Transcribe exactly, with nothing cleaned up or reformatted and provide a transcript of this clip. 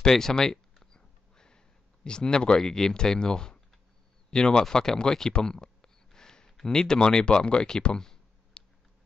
I might. He's never got to get game time though. You know what? Fuck it. I'm going to keep him. I need the money, but I'm going to keep him.